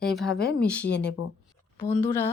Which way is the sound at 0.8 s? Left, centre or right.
Left.